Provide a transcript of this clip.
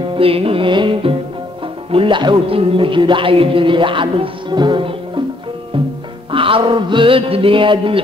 الطين ولا حوت المجرع يجري على الصنام. عرفتني هذه.